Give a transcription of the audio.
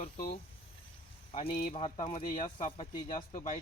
करतो आणि भारतामध्ये या सापाचे जास्त बाईट.